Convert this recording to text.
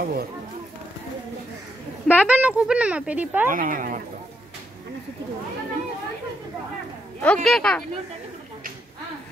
பாபா நான் கூப்பிடணுமா பெரியப்பா? ஓகேக்கா.